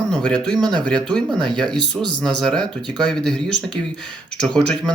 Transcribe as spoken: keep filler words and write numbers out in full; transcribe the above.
Врятуй мене, врятуй мене, я Ісус з Назарету, тікаю від грішників, що хочуть мене.